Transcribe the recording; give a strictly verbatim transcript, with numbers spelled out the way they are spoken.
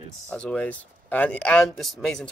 As always. And, and this amazing.